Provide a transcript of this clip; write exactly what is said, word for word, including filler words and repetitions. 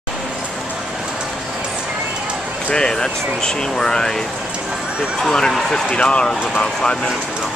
Okay, that's the machine where I hit two hundred and fifty dollars about five minutes ago.